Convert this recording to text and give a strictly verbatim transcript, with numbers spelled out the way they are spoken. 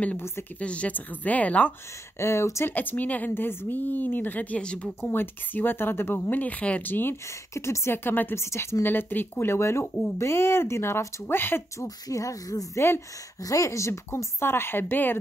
ملبوسه كيفاش جات غزاله. أه وحتى الاثمنه عندها زوينين غادي يعجبوكم. وهاد الكسيوات راه دابا هما اللي خارجين، كتلبسيها كما تلبسي تحت منها لا تريكو لا والو، وباردين، عرفت واحد توب فيها غزال غيعجبكم الصراحة بارد.